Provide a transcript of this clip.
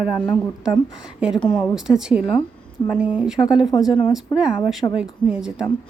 রান্না করতাম, এরকম অবস্থা ছিল। মানে সকালে ফজর নামাজ পড়ে আবার সবাই ঘুমিয়ে যেতাম।